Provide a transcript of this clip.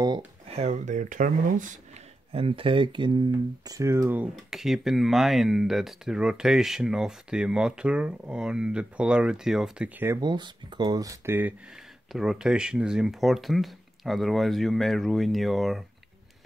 Have their terminals, and take into keep in mind that the rotation of the motor on the polarity of the cables, because the rotation is important, otherwise you may ruin your